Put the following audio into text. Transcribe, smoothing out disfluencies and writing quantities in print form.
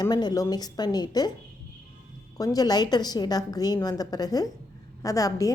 Lemon yellow mix பண்ணிவிட்டு கொஞ்சம் lighter shade of green வந்த பிறகு அதை அப்படியே.